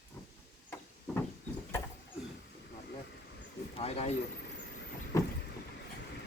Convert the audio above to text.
มัดเลย ปิดท้ายได้อยู่